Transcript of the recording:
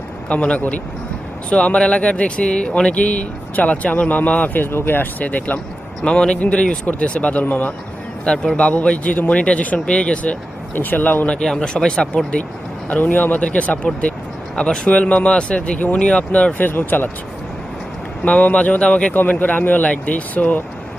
কামনা করি। সো আমার এলাকার দেখছি অনেকেই চালাচ্ছে। আমার মামা ফেসবুকে আসছে দেখলাম, মামা অনেকদিন ধরে ইউজ করতেছে, বাদল মামা। তারপর বাবু ভাই যেহেতু মনিটাইজেশন পেয়ে গেছে, ইনশাল্লাহ ওনাকে আমরা সবাই সাপোর্ট দিই, আর উনিও আমাদেরকে সাপোর্ট দেয়। আবার সুয়েল মামা আছে, দেখি উনিও আপনার ফেসবুক চালাচ্ছে। মামা মাঝে মধ্যে আমাকে কমেন্ট করে, আমিও লাইক দিই। সো